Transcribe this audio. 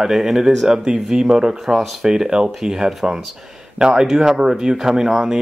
And it is of the Vmoda Crossfade LP headphones. Now, I do have a review coming on